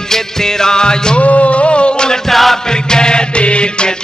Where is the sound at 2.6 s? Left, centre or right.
Centre.